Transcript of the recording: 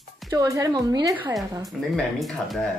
चौल शायद मम्मी ने खाया था। नहीं, मैं भी खाधा है।